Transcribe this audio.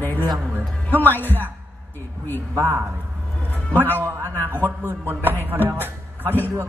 ได้เรื่องเลย ทำไมล่ะ จีบผู้หญิงบ้าเลยมันเอาอนาคตมืดมนไปให้เขาแล้วอะเขาจะเลือก